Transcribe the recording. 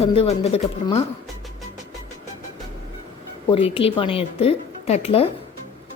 வந்ததுக்கப்புறமா ஒரு இட்லி பானை எடுத்து தட்டில்.